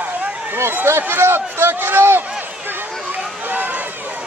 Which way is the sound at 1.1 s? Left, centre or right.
Right.